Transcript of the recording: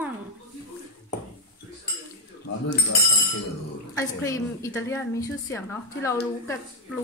ง Ma lui basta anche loro. ไอศครีมอิตาเลียนมีชื่อเสียงเนาะที่เรารู้กัน